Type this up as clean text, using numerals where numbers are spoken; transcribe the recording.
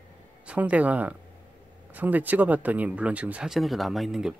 성대 찍어봤더니 물론 지금 사진으로 남아있는 게.